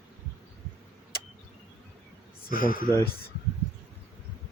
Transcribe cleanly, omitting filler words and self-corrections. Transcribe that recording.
Sıkıntıdayız.